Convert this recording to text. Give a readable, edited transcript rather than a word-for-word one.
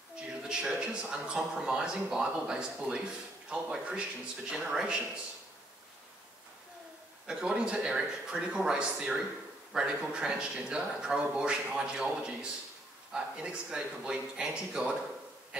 Due to the church's uncompromising Bible-based belief held by Christians for generations. According to Eric, critical race theory, radical transgender and pro-abortion ideologies are inescapably anti-God,